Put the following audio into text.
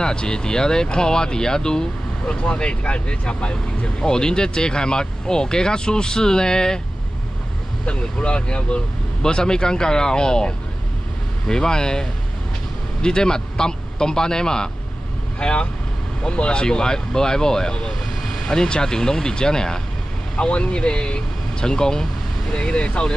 仔一个伫遐咧看我伫遐撸。我看过这个车牌有哦，恁这坐起来嘛，哦，加较舒适呢。无啥物感觉啊吼，袂歹呢。你这嘛东班的嘛？系啊，我无是无爱某的啊。啊，恁车场拢伫遮尔。啊，阮彼个成功。彼个少年。